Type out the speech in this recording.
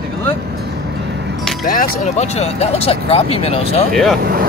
Take a look. Bass and a bunch of, that looks like crappie minnows, huh? Yeah.